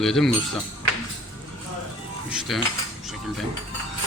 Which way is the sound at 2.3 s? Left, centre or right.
Centre.